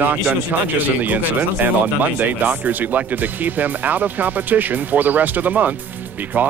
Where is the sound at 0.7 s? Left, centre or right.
Right.